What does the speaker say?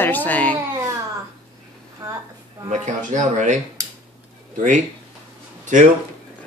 Are saying. Yeah. I'm going to count you down. Ready? 3, 2.